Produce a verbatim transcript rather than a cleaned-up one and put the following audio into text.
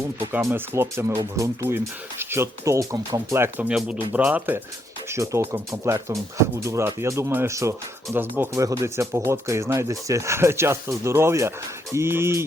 Поки ми з хлопцями обґрунтуємо, що толком комплектом я буду брати. Що толком комплектом буду брати. Я думаю, що дасть Бог, вигодиться погодка і знайдеться час та здоров'я. І.